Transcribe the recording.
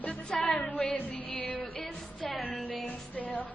The time with you is standing still.